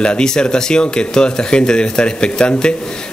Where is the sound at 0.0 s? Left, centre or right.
Centre.